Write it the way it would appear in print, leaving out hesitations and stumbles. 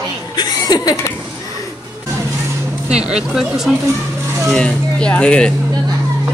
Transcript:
Think earthquake or something? Yeah. Yeah. Look at it.